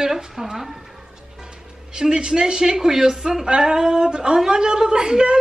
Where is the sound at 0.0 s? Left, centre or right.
Centre.